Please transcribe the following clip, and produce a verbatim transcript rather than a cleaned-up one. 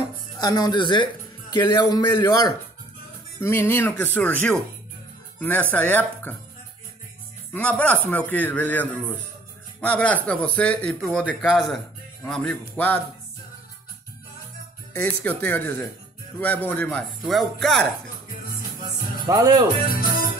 A não dizer que ele é o melhor menino que surgiu nessa época. Um abraço, meu querido Eliandro Luz. Um abraço para você e pro de casa, um amigo quadro. É isso que eu tenho a dizer. Tu é bom demais. Tu é o cara. Valeu!